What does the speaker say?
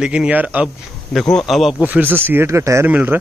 लेकिन यार अब देखो, अब आपको फिर से सीएट का टायर मिल रहा है।